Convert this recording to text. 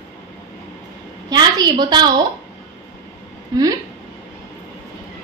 क्या चाहिए बताओ?